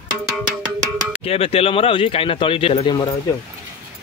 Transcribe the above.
ଏବେ ତେଲ ମରା ହଉଛି, କାହିଁକିନା ତଳି ତେଲ ଟିକେ ମରା ହଉଛି ଆଉ।